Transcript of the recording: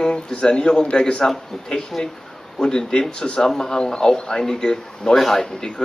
Die Sanierung der gesamten Technik und in dem Zusammenhang auch einige Neuheiten. Die